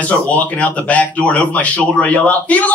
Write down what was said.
I start walking out the back door, and over my shoulder I yell out, Viva